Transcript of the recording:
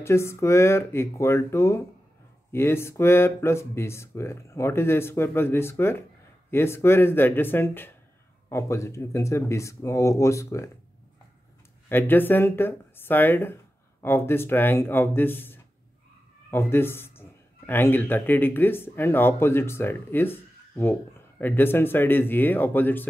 H square equal to A square plus B square. What is A square plus B square? A square is the adjacent opposite. You can say O square. Adjacent side of this triangle, of this angle 30 degrees, and opposite side is O. Adjacent side is A, opposite side.